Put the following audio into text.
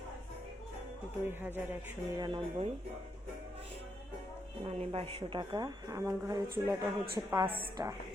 2199, মানে 2200 টাকা। আমার ঘরের চুলাটা হচ্ছে 5টা।